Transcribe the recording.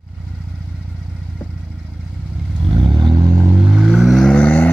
(no speech)